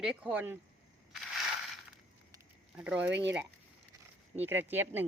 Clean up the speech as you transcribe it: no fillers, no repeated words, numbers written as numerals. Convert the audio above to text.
ด้วยคน โรยไว้งี้แหละ มีกระเจี๊ยบหนึ่ง